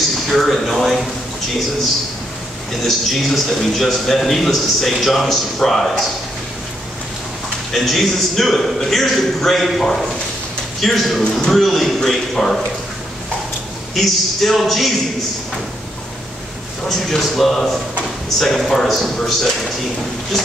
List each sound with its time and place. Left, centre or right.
0.3 s a man's voice: centre
3.1 s a man's voice: centre
7.7 s a man's voice: centre
13.9 s a man's voice: centre
16.9 s a man's voice: centre